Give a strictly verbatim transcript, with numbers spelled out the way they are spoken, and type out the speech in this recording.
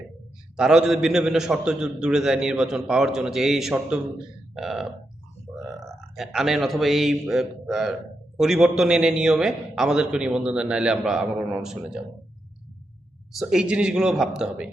তারাও যদি ভিন্ন ভিন্ন শর্ত জুড়ে দেয় নির্বাচন পাওয়ার জন্য, যে এই শর্ত আনেন অথবা এই পরিবর্তন এনে নিয়মে আমাদেরকে নিবন্ধন দেন, নাইলে আমরা আমরণ অনশনে যাব। সো এই জিনিসগুলো ভাবতে হবে।